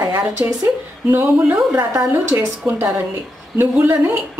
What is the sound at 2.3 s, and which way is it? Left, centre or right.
A woman's voice, right.